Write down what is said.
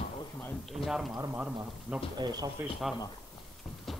Όχι, μα είναι άρμα, άρμα, άρμα. North, south east, άρμα.